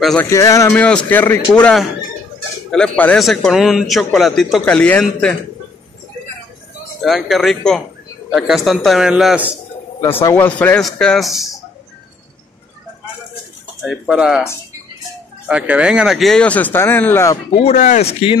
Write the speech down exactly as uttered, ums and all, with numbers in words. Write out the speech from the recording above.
Pues aquí vean, amigos, qué ricura. ¿Qué le parece con un chocolatito caliente? Vean qué rico. Acá están también las, las aguas frescas. Ahí para, para que vengan aquí, ellos están en la pura esquina.